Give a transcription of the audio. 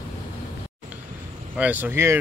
Alright, so here